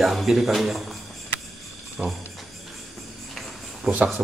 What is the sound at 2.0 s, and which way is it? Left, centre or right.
Speech, centre.